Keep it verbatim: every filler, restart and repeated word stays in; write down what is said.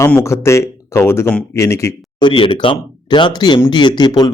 ആ മുഖത്തെ കൗതുകം എനിക്ക് കോരിയെടുക്കാം. രാത്രി എം ഡി എത്തിയപ്പോൾ.